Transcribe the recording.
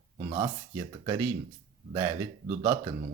У нас є така рівність. 9 додати 0.